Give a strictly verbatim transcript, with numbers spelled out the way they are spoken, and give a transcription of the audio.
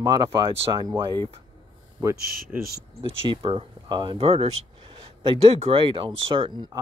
Modified sine wave, which is the cheaper uh, inverters, they do great on certain